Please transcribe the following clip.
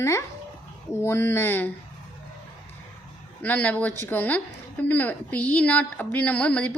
என்ன? 1. நான் ஞாபகம் வச்சுக்கோங்க. எப்படி இப்போ இ நாட் அப்படின்னும் போது மதிப்பு.